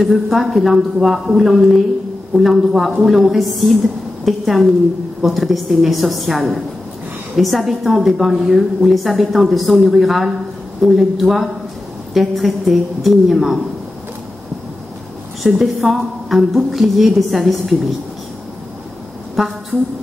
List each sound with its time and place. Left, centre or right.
0.0 s a woman's voice: centre
15.4 s a woman's voice: centre
19.4 s a woman's voice: centre